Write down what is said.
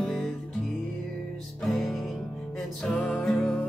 With tears, pain, and sorrow.